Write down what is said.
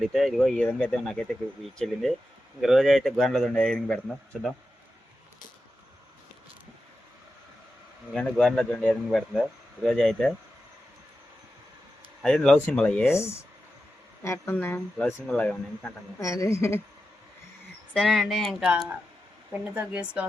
అయితే ఇదిగో ఈ విధంగా అయితే నాకైతే ఇచ్చెళ్ళింది. ఇంక రోజు అయితే గోండ్ల చూడండి ఏ విధంగా పెడుతుందో చూద్దాం. ఎందుకంటే గోండ్ల చూడండి ఏ విధంగా పెడుతుందో రోజు అయితే. అదే లవ్ సింబల్ అయ్యే. ఎట్టుంది? లవ్ సింబల్ లాగా ఉన్నాయి ఎందుకంటే. మరి సరే అండి, ఇంకా పిండితో గీసుకో.